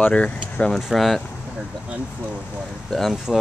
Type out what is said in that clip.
Water from in front. Or the unflow of water. The unflow.